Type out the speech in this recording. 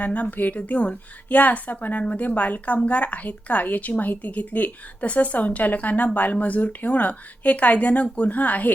भेट देऊन या आस्थापनांमध्ये बालकामगार आहेत का याची माहिती घेतली. तसंच संचालकांना बालमजूर ठेवणं हे कायद्यानं गुन्हा आहे.